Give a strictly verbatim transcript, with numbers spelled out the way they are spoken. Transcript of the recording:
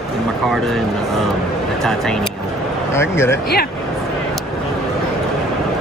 The micarta and the, um, the titanium. I can get it. Yeah.